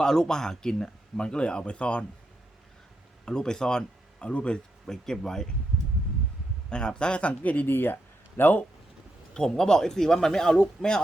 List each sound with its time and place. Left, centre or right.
0.0 s speech: centre
3.2 s speech: centre
4.9 s speech: centre
6.7 s a man's voice: centre
7.7 s speech: left
9.3 s speech: centre